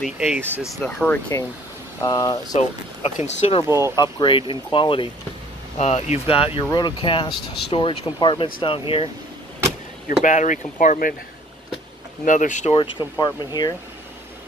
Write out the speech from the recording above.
The Ace is the Hurricane. So a considerable upgrade in quality. You've got your rotocast storage compartments down here, your battery compartment, another storage compartment here.